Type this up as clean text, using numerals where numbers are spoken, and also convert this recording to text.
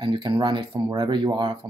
And you can run it from wherever you are, from